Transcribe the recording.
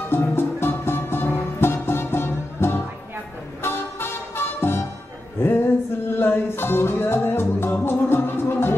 Es la historia de un amor.